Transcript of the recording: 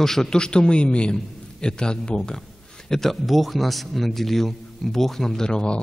Потому что то, что мы имеем, это от Бога. Это Бог нас наделил, Бог нам даровал.